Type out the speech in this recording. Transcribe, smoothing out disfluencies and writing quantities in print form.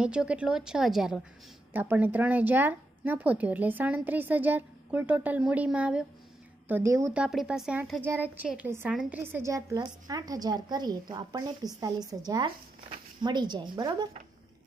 વેચ્યો કેટલો? 6,000. તો આપણને 3,000 નફો થયો, એટલે 37,000 કુલ ટોટલ મૂડીમાં આવ્યો. તો દેવું તો આપણી પાસે 8,000 જ છે, એટલે 37,000 પ્લસ 8,000 કરીએ તો આપણને 45,000 મળી જાય, બરાબર?